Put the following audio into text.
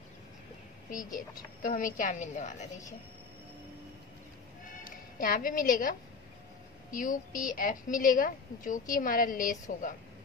We get, तो हमें क्या मिलने वाला है, देखिए यहाँ पे मिलेगा UPF मिलेगा जो कि हमारा लेस होगा।